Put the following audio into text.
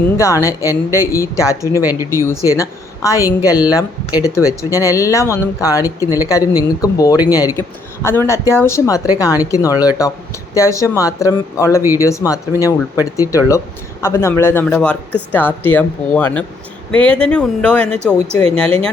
ഇങ്കാണ് എന്റെ ഈ ടാറ്റൂവിന് വേണ്ടിയിട്ട് യൂസ് ചെയ്യുന്ന. ആ ഇങ്കെല്ലാം എടുത്തു വെച്ചു. ഞാൻ എല്ലാം ഒന്നും കാണിക്കുന്നില്ല, കാര്യം നിങ്ങൾക്കും ബോറിംഗ് ആയിരിക്കും. അതുകൊണ്ട് അത്യാവശ്യം മാത്രമേ കാണിക്കുന്നുള്ളൂ കേട്ടോ. അത്യാവശ്യം മാത്രം ഉള്ള വീഡിയോസ് മാത്രമേ ഞാൻ ഉൾപ്പെടുത്തിയിട്ടുള്ളൂ. അപ്പം നമ്മൾ നമ്മുടെ വർക്ക് സ്റ്റാർട്ട് ചെയ്യാൻ പോവാണ്. വേദന ഉണ്ടോ എന്ന് ചോദിച്ചു കഴിഞ്ഞാൽ ഞാൻ